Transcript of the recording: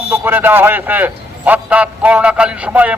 বন্ধ করে দেওয়া হয়েছে। অর্থাৎ করোনাকালীন সময়ে।